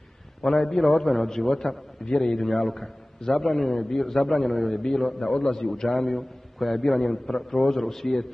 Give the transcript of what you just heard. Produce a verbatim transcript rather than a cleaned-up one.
Ona je bila odvojena od života, vjere i dunjaluka. Zabranjeno je bilo, zabranjeno joj je bilo da odlazi u džamiju koja je bila njen prozor u svijet.